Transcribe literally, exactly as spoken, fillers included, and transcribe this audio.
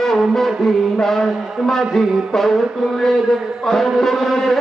মদিনায়। মাঝি পাল তুলে দে, পাল তুলে।